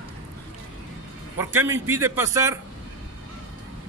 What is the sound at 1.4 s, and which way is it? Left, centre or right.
A man's voice, centre.